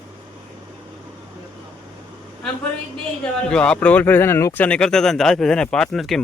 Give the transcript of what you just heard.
આમ ફરવી બેહી જવાનું. જો આપણે ઓલફેર છે ને નુકસાની કરતા હતા ને, આજ છે ને પાર્ટનર કે.